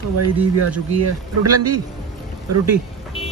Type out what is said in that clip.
तो भाई दी भी आ चुकी है। रोटी लेंदी रोटी।